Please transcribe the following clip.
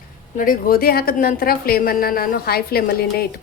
ನೋಡಿ, ಗೋಧಿ ಹಾಕಿದ ನಂತರ ಫ್ಲೇಮನ್ನು ನಾನು ಹೈ ಫ್ಲೇಮಲ್ಲಿನೇ.